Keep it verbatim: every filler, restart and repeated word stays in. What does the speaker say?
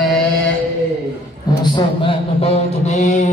សូមអនុមោទនា។